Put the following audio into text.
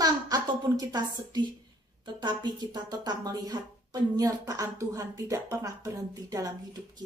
Ataupun kita sedih, tetapi kita tetap melihat penyertaan Tuhan tidak pernah berhenti dalam hidup kita.